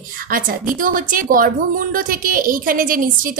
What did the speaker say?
আচ্ছা, দ্বিতীয় হচ্ছে গর্ভমুণ্ড থেকে এইখানে যে নিঃসৃত